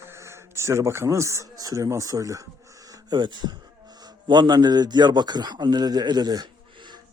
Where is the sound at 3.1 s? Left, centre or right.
Right.